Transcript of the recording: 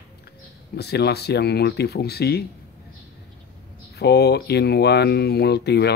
Mesin las yang multifungsi, 4 in 1 multi.